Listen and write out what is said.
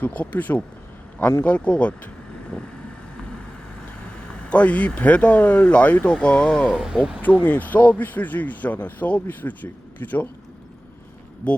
그 커피숍 안 갈 것 같아. 그러니까 이 배달 라이더가 업종이 서비스직이잖아. 서비스직. 그죠? 뭐.